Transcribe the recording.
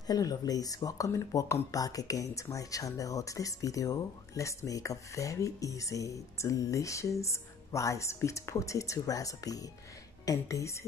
Hello lovelies, welcome and welcome back again to my channel. Today's video, let's make a very easy, delicious rice with potato recipe. And this